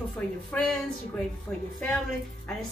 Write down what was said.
For your friends, you're grateful for your family. I just